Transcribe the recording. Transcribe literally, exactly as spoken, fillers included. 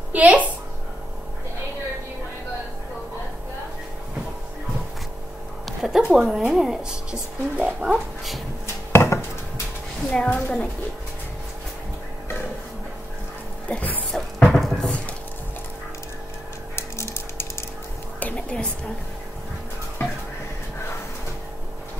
Yes? Do either of you want to go to school, Jessica? Put the water in and it's just that much. Now I'm gonna get the soap. Damn it, there's none.